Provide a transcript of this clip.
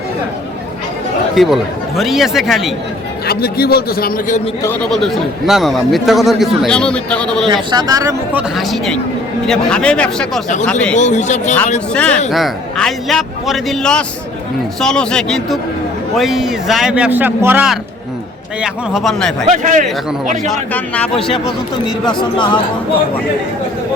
কি বলেন? ধরিয়েছে খালি। আপনি কি বলতেছেন? আমরা কি মিথ্যা কথা বলতেছি? না না না, মিথ্যা কথার কিছু নাই। কেন মিথ্যা কথা বলে? ব্যবসাদারের মুখত হাসি নাই, এটা ভাবে ব্যবসা করছে, ভাবে। এখন যদি বউ হিসাব চায় বাড়ির ভাবছেন? হ্যাঁ। আজ লাভ পরের দিন লস চলছে, কিন্তু ওই যায় ব্যবসা করার তাই এখন হবার নাই ভাই। এখন হবার নাই। সরকার না বসে পর্যন্ত, নির্বাচন না হওয়া পর্যন্ত হবার নাই।